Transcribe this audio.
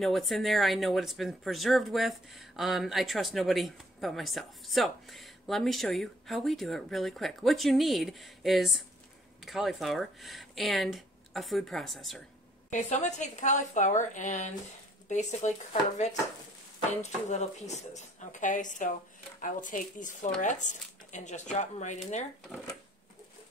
Know what's in there. I know what it's been preserved with. I trust nobody but myself. So let me show you how we do it really quick. What you need is cauliflower and a food processor. Okay, so I'm going to take the cauliflower and basically carve it into little pieces. Okay, so I will take these florets and just drop them right in there.